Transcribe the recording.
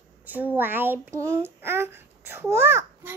Driving a truck.